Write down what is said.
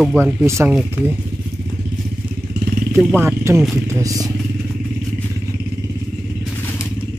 Tumbuhan pisang iki wadem iki, guys.